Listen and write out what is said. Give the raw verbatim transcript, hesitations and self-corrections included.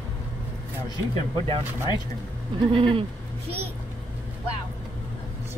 Now she can put down some ice cream. She, wow.